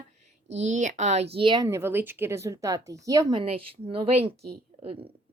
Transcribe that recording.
І є невеличкі результати. Є в мене новенький.